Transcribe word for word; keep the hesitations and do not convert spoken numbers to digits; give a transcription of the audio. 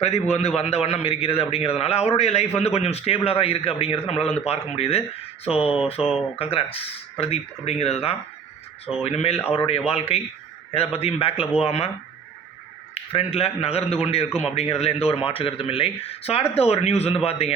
பிரதீப் வந்து வந்த வண்ணம் இருக்கிறது அப்படிங்கிறதுனால அவருடைய லைஃப் வந்து கொஞ்சம் ஸ்டேபிளாக தான் இருக்குது அப்படிங்கிறது நம்மளால் வந்து பார்க்க முடியுது. So so congrats Pradeep அப்படிங்கிறது தான். ஸோ இனிமேல் அவருடைய வாழ்க்கை எதை பற்றியும் பேக்கில் போகாமல் ஃப்ரண்ட்டில் நகர்ந்து கொண்டே இருக்கும் அப்படிங்கிறதுல எந்த ஒரு மாற்று கருத்தும் இல்லை. ஸோ அடுத்த ஒரு நியூஸ் வந்து பார்த்தீங்க.